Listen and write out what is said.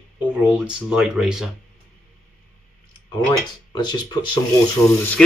Overall, it's a light razor. Alright, let's just put some water on the skin.